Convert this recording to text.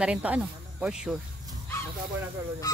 Na rin to ano, for sure.